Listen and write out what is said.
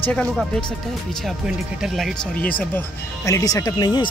पीछे का लुक आप देख सकते हैं, पीछे आपको इंडिकेटर लाइट्स और ये सब LED setup नहीं है।